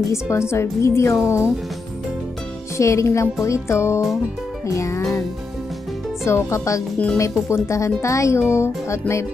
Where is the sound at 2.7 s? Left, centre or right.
Left.